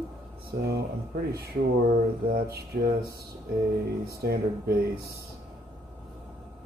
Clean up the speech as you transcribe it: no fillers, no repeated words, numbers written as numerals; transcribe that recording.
So I'm pretty sure that's just a standard base.